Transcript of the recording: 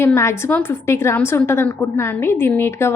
Maximum 50 grams ఉంటుంది అనుకుంటున్నా అండి. దీన్ని నీట్గా